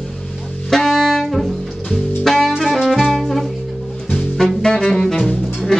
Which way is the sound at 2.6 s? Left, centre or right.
Centre.